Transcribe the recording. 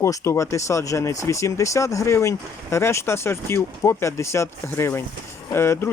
Коштувати саджанець 80 гривень, решта сортів по 50 гривень. Друзі,